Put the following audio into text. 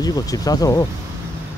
가지고 집 사서.